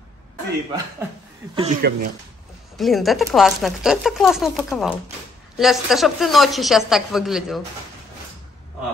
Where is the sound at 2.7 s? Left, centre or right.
Centre.